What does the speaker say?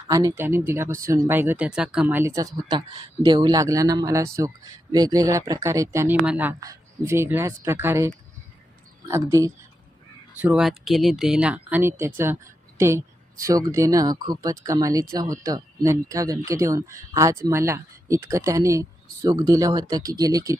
आणि त्याने दिल्यापासून बाई गं त्याचा कमालीचाच होता. देऊ लागला ना मला सुख वेगवेगळ्या प्रकारे. त्याने मला वेगळ्याच प्रकारे अगदी सुरुवात केली द्यायला आणि त्याचं ते सुख देणं खूपच कमालीचं होतं. दणक्यावर दणके देऊन आज मला इतकं त्याने सुख दिलं होतं की गेले.